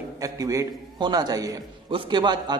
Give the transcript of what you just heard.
Activate होना चाहिए। उसके बाद।